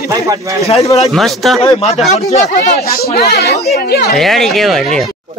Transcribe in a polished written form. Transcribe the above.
મસ્ત રેડી કેવાય લ્યો.